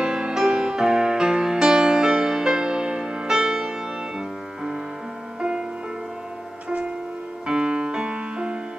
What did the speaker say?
(no speech)